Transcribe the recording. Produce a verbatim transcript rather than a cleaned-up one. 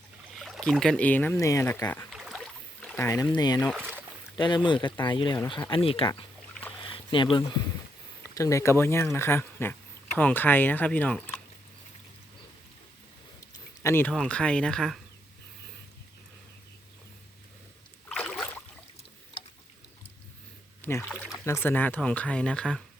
กินกันเองน้ำแน่ละกะ ตายน้ำแน่เนาะ แต่ละมือก็ตายอยู่แล้วนะคะ อันนี้กะ เนี่ยเบิง จังใดกะบ่ย่างนะคะเนี่ยท้องไข่นะคะ พี่น้อง อันนี้ท้องไข่นะคะ เนี่ยลักษณะท้องไข่นะคะ